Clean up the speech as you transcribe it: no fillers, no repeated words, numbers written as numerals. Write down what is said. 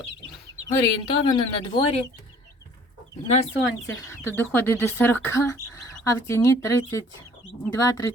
Орієнтовано на дворі, на сонці то доходить до 40, а в тіні 32.